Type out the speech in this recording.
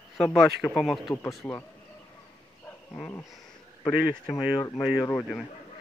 Собачка по мосту пошла. Прелести моей родины.